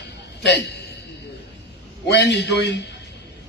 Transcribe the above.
10 when he joined.